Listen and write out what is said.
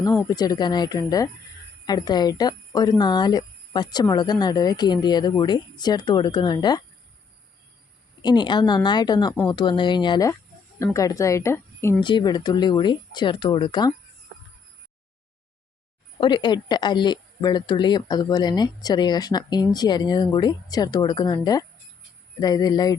മൂപ്പിച്ചെടുക്കാനായിട്ടുണ്ട്. അടുത്തായിട്ട് ഒരു 4 പച്ചമുളക് നടുവെ കീന്തിയത് കൂടി ചേർത്ത് കൊടുക്കുന്നുണ്ട്. ഇനി അത് നന്നായിട്ടൊന്ന് മൂത്ത് വന്നു കഴിഞ്ഞാൽ നമുക്ക് അടുത്തതായിട്ട് ഇഞ്ചി വെളുത്തുള്ളി കൂടി ചേർത്ത് കൊടുക്കാം. ഒരു 8 അല്ലി വെളുത്തുള്ളിയും അതുപോലെ തന്നെ ചെറിയ കഷ്ണം ഇഞ്ചി അരിഞ്ഞതും കൂടി ചേർത്ത് കൊടുക്കുന്നുണ്ട്. അതായത് എല്ലാം.